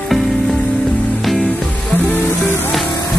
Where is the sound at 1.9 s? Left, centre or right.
Left.